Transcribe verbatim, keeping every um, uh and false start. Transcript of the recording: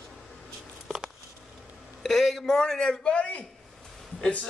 Hey, good morning, everybody. It's